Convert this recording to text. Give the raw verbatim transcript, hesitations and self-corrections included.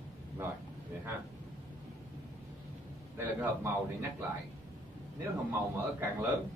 Rồi, vậy ha. Đây là cái hộp màu thì nhắc lại, nếu hộp màu mỡ càng lớn.